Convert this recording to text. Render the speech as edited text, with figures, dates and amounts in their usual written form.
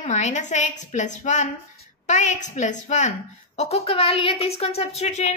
Minus x plus 1 by x plus 1. ఒక్కొక్క value తీసుకొని substitute చేయండి.